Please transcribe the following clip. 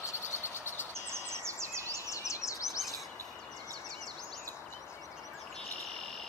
(no speech)